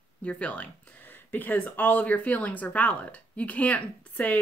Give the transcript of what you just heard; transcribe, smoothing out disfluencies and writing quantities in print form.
you're feeling, because all of your feelings are valid. You can't say